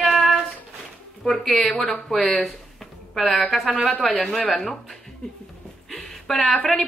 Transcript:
Porque, bueno, pues para casa nueva, toallas nuevas, ¿no? Para Fran y